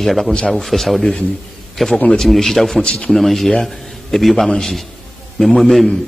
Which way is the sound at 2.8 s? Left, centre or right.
Left.